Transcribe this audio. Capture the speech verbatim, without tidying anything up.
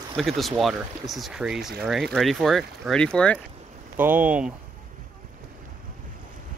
Look at this water. This is crazy, all right? Ready for it? Ready for it? Boom.